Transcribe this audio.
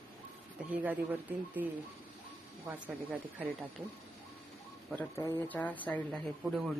आता ही गादीवरती ती वाचवाली गादी खाली टाकेल. परत याच्या साईडला हे पुढे ओढ.